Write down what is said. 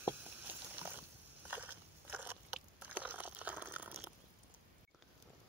(no speech)